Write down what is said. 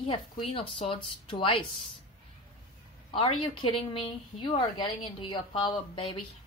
We have Queen of Swords twice. Are you kidding me? You are getting into your power, baby.